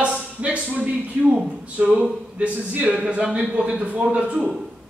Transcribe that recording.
Next will be cube. So this is 0 because I'm nilpotent of order 2.